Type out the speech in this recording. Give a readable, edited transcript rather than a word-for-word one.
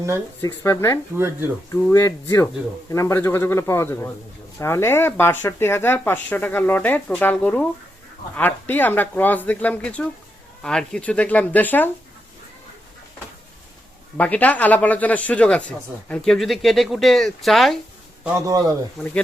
9 659 280। 280। 0। এই নাম্বারে যোগাযোগ করলে পাওয়া যাবে। তাহলে 62,500 টাকা লটে টোটাল গরু আটটি। আমরা ক্রস দেখলাম কিছু, আর কিছু দেখলাম দেশাল। বাকিটা আলাপ আলোচনার সুযোগ আছে। আছে। আর কেউ যদি কেটে কুটে চায়, তাও দেওয়া যাবে। মানে।